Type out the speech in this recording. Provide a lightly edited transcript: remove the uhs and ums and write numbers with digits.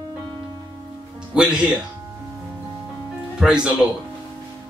Will hear. Praise the Lord.